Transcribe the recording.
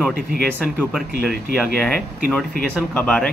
Notification के ऊपर clarity आ गया है कि नोटिफिकेशन कब आ रहा है।